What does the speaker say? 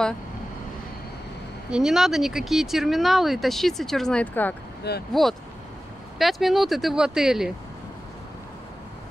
И не надо никакие терминалы и тащиться черт знает как. Да. Вот. 5 минут, и ты в отеле.